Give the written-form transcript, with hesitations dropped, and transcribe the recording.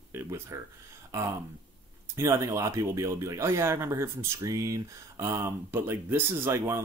with her. You know, I think a lot of people will be able to be like, oh yeah, I remember her from Scream. But like, this is like one of